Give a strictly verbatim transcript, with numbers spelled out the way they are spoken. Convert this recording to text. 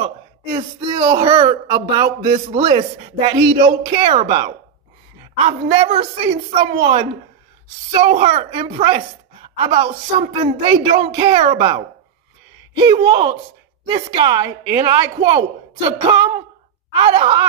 Is still hurt about this list that he don't care about. I've never seen someone so hurt, impressed about something they don't care about. He wants this guy, and I quote, to come out of